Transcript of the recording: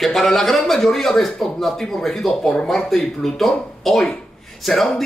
Que para la gran mayoría de estos nativos regidos por Marte y Plutón, hoy será un